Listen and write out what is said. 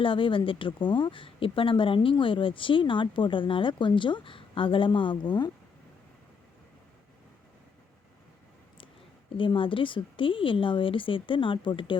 வந்துட்டுருக்கும். இப்போ நம்ம running wire வச்சு நாட் போடுறதுனால கொஞ்சம் அகலமாகும். இதே மாதிரி சுற்றி எல்லா ஒயரும் சேர்த்து நாட் போட்டுகிட்டே.